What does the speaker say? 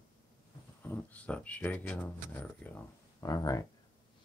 Oh, stop shaking. There we go. All right.